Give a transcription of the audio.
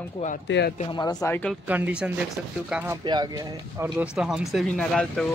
हमको आते आते हमारा साइकिल कंडीशन देख सकते हो कहाँ पे आ गया है। और दोस्तों हमसे भी नाराज़ तो।